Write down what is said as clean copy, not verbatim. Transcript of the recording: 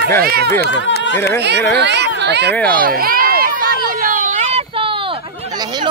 Fíjese, fíjese. Mire, ve, mire, ve. Para que vea, ve. ¡Eso, Gilo, eso!